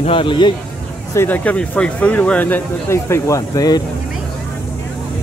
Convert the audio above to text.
Hardly eat. See, they're giving free food away and that these people aren't bad.